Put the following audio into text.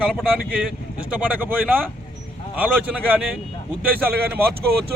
కలపడానికి ఇష్టపడకపోయినా ఆలోచన కానీ ఉద్దేశాలు కానీ మార్చుకోవచ్చు.